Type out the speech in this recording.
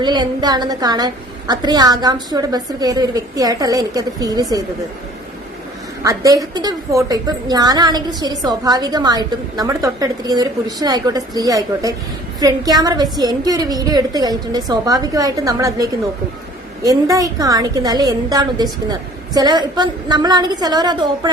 ഉള്ളിൽ എന്താണെന്ന് കാണാൻ അത്രയും ആകാംക്ഷയോടെ ബസ്സിൽ കയറിയ ഒരു വ്യക്തിയായിട്ടല്ല എനിക്കത് ഫീൽ ചെയ്തത്. അദ്ദേഹത്തിന്റെ ഫോട്ടോ ഇപ്പൊ ഞാനാണെങ്കിൽ ശരി, സ്വാഭാവികമായിട്ടും നമ്മുടെ തൊട്ടടുത്തിരിക്കുന്ന ഒരു പുരുഷനായിക്കോട്ടെ സ്ത്രീ ആയിക്കോട്ടെ, ഫ്രണ്ട് ക്യാമറ വെച്ച് എനിക്ക് ഒരു വീഡിയോ എടുത്തു കഴിഞ്ഞിട്ടുണ്ടെങ്കിൽ സ്വാഭാവികമായിട്ടും നമ്മൾ അതിലേക്ക് നോക്കും, എന്താ ഈ കാണിക്കുന്നത്, അല്ലെ എന്താണ് ഉദ്ദേശിക്കുന്നത്. ഇപ്പം നമ്മളാണെങ്കിൽ ചിലവരത് ഓപ്പൺ.